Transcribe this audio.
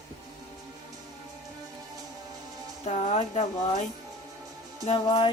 Так, давай. Давай.